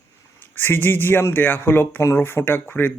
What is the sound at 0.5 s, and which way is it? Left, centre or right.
Speech, left.